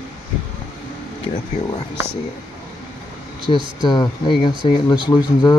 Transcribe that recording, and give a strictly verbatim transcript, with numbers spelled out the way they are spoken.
Get up here where I can see it. Just, uh, there you go, see it just loosens up.